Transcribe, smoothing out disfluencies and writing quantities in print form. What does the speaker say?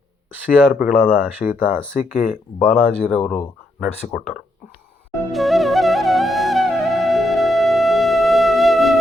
ಸಿಆರ್ಪಿಗಳಾದ ಶ್ರೀಯುತ CK ಬಾಲಾಜಿರವರು ನಡೆಸಿಕೊಟ್ಟರು.